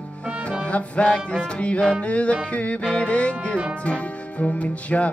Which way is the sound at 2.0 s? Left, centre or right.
Left.